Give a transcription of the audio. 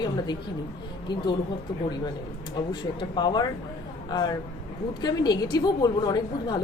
আমরা দেখিনি, কিন্তু অনুভব তো করি। মানে অবশ্যই একটা পাওয়ার। আর ভূতকে আমি নেগেটিভও বলবো না, অনেক ভূত ভালো।